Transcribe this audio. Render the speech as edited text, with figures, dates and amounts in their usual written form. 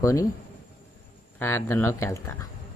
కొని ప్రార్థనలోకి వెళ్తా.